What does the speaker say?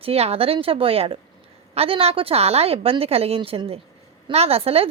ఆదరించబోయాడు. అది నాకు చాలా ఇబ్బంది కలిగించింది. నాదసలే.